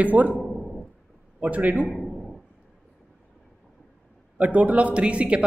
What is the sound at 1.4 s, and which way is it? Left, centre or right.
Speech, right.